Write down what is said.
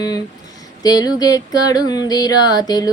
తెలుగెక్కడుందిరా.